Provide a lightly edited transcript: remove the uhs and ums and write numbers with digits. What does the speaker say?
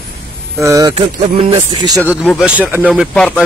كنطلب من الناس اللي كيشاهدوا المباشر انهم.